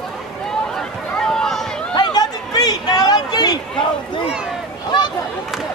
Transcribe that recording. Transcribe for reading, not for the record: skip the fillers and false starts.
Hey, nothing beat now, that's deep. Deep.